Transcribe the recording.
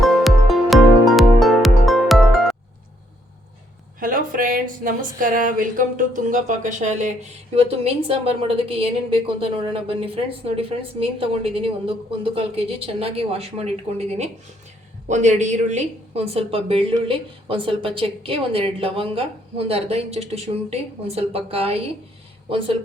Hello friends, ನಮಸ್ಕಾರ. Welcome to Tunga ಪಾಕಶಾಲೆ. ಇವತ್ತು ಮೀನು ಸಾಂಬಾರು ಮಾಡೋದಕ್ಕೆ ಏನೇನು ಬೇಕು ಅಂತ ನೋಡೋಣ ಬನ್ನಿ ಫ್ರೆಂಡ್ಸ್. ನೋಡಿ ಫ್ರೆಂಡ್ಸ್, ಮೀನು ತೊಗೊಂಡಿದ್ದೀನಿ 1.25 ಕೆಜಿ. ಚೆನ್ನಾಗಿ ವಾಶ್ ಮಾಡಿ ಇಟ್ಕೊಂಡಿದ್ದೀನಿ. ಒಂದೆರಡು ಈರುಳ್ಳಿ, ಒಂದು ಸ್ವಲ್ಪ ಬೆಳ್ಳುಳ್ಳಿ, ಒಂದು ಸ್ವಲ್ಪ ಚಕ್ಕೆ, ಒಂದೆರಡು ಲವಂಗ, ಒಂದು ಅರ್ಧ ಇಂಚಷ್ಟು ಶುಂಠಿ, ಒಂದು ಸ್ವಲ್ಪ ಕಾಯಿ, ಒಂದು ಸ್ವಲ್ಪ.